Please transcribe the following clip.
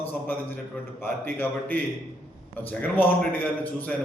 సంపాదించినటువంటి పార్టీ కాబట్టి మరి జగన్మోహన్ రెడ్డి గారిని చూసి ఆయన.